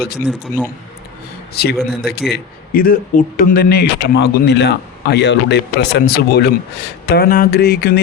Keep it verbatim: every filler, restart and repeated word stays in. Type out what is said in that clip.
നിൽക്കുന്നു. ശിവനന്ദയ്ക്ക് ഇത് ഒട്ടും തന്നെ ഇഷ്ടമാകുന്നില്ല. അയാളുടെ പ്രസൻസ് പോലും താൻ ആഗ്രഹിക്കുന്നില്ല.